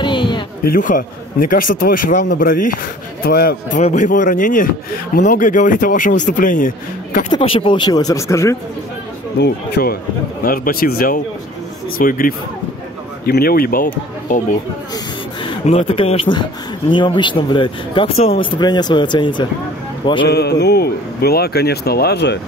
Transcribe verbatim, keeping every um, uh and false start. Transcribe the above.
Илюха, мне кажется, твой шрам на брови, твоя, твое боевое ранение многое говорит о вашем выступлении. Как так вообще получилось? Расскажи. Ну, чё, наш басист взял свой гриф и мне уебал по лбу. Ну, это, конечно, необычно, блядь. Как в целом выступление свое оцените? Ваше Э, ну, была, конечно, лажа.